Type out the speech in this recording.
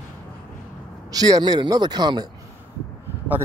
She had made another comment. I can